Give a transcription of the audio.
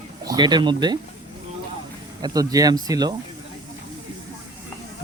গেটের মধ্যে এত জ্যাম ছিল।